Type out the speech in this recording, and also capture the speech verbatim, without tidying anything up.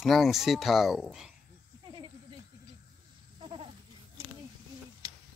Ng sitaw.